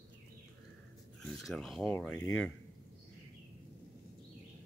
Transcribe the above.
And it's got a hole right here.